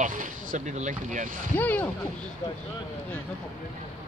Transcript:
Send me the link in the end. Yeah, of course. Yeah, no problem.